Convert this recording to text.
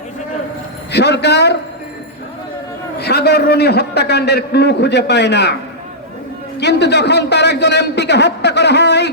সরকার সাগর Rooney হত্যাকাণ্ডের clue খুঁজে পায় না, কিন্তু যখন তার একজন এমপিকে হত্যা করা হয়।